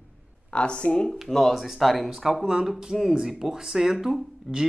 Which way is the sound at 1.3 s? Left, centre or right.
Centre.